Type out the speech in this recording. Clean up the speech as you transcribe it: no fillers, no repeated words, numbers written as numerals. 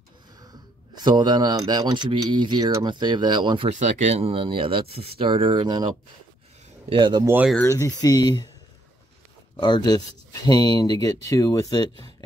So then that one should be easier. I'm gonna save that one for a second, and then yeah, that's the starter, and then up, yeah, the wires you see are just pain to get to with it.